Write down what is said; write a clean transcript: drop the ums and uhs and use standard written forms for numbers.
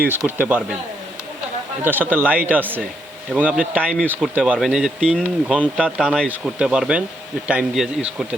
Use করতে পারবেন। এটার সাথে লাইট আছে এবং আপনি টাইম ইউজ করতে পারবেন। এই যে 3 ঘন্টা টানা ইউজ করতে পারবেন, যে টাইম দিয়ে ইউজ করতে।